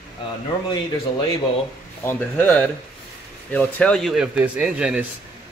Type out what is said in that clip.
Normally there's a label on the hood. It'll tell you if this engine is